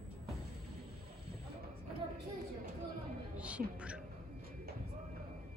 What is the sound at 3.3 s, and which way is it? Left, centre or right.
Music, centre.